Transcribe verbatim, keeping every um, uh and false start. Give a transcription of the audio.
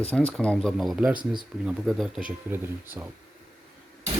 Istəsəniz kanalımıza abunə ola bilərsiniz. Bu günə bu qədər. Təşəkkür edirik. Sağ olun.